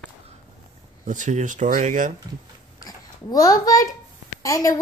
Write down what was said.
Let's hear your story again. Wilbur and the